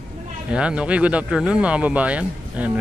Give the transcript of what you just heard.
Ayan, okay, good afternoon mga babayan. Ayan,